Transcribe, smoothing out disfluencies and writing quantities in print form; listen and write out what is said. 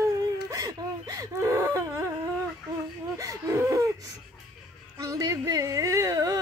Bibi.